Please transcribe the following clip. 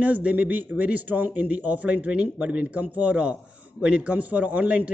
They may be very strong in the offline training, but when it comes for online